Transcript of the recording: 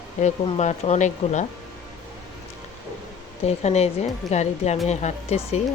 এরকম মাঠ অনেকগুলা। তো এখানে এই যে গাড়ি দিয়ে আমি হাঁটতেছি।